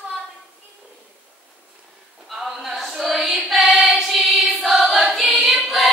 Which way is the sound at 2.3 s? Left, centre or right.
Centre.